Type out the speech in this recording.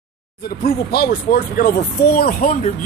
At Approval Powersports, we got over 400